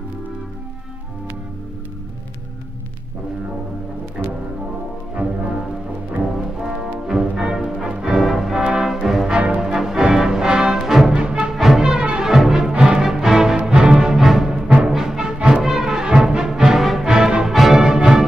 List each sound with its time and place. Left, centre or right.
5.2 s music: right
6.2 s music: centre
8.5 s music: right
9.0 s music: centre
10.8 s music: centre
11.1 s music: right
11.5 s music: centre
11.9 s music: right
12.3 s music: centre
14.1 s music: centre
17.0 s music: centre
17.5 s music: centre